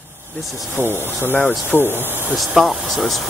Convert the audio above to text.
This is full, so now it's full. It's stopped, so it's